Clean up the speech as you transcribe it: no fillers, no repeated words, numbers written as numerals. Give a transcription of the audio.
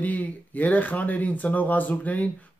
Երեխաներին, ծնողազուրկներին։